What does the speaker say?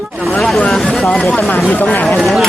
200 ตัว รอเดี๋ยวจะมาอยู่ตรงไหนอะ